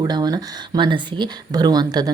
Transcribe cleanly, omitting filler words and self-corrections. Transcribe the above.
ಕೂಡ ಅವನ ಮನಸ್ಸಿಗೆ ಬರುವಂಥದ್ದನ್ನು.